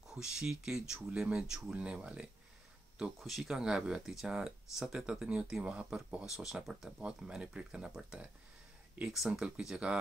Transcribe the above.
खुशी के झूले में झूलने वाले। तो खुशी कहाँ गायब हो जाती? जहाँ सत्यता नहीं होती वहाँ पर बहुत सोचना पड़ता है, बहुत मैनिपुलेट करना पड़ता है। एक संकल्प की जगह।